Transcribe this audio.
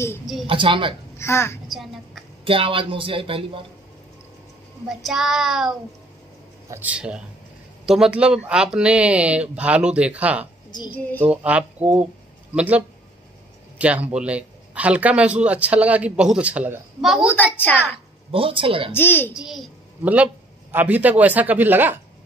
जी। अचानक? हाँ, अचानक। क्या आवाज मुंह से आई पहली बार? बचाओ। अच्छा, तो मतलब आपने भालू देखा जी। तो आपको मतलब क्या हम बोले, हल्का महसूस, अच्छा लगा कि बहुत अच्छा लगा? बहुत अच्छा। बहुत अच्छा लगा। जी। जी। मतलब अभी तक वैसा कभी लगा?